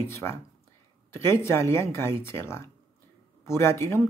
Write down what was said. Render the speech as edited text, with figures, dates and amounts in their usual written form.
იცვა. დღე ძალიან გაიწელა. ბურატინომ.